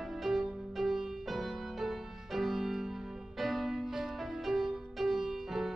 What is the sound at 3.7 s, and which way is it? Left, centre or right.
Music, centre.